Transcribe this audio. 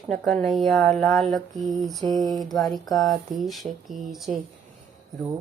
કૃષ્ણ કનૈયા લાલ કી જય, દ્વારિકાધીશ કી જય.